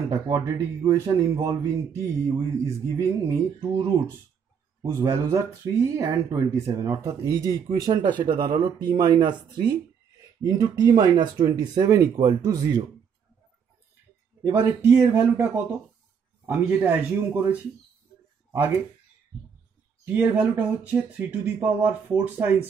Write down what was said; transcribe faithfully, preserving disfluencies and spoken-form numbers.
Quadratic equation involving t is giving me two roots whose values are three and twenty seven. অর্থাৎ এই যে ইকুয়েশনটা, সেটা দাঁড়ালো t minus three into t minus twenty seven equal to zero. এবারে টি এর ভ্যালুটা কত? আমি যেটা অ্যাজিউম করেছি আগে, টি এর ভ্যালুটা হচ্ছে three to the power four sine.